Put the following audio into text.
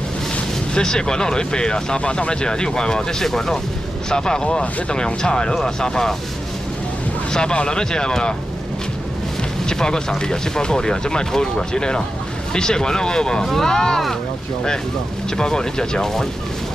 这蟹管肉落去卖啦，300上欲食，你有看无？这蟹管肉300块啊，这当用炒的就好啊，300。300有人欲食无啦？这包阁送你啊，这包阁你啊，这莫考虑啊，真的啦。你蟹管肉好无？我要教，我知道。这包阁恁食食欢喜。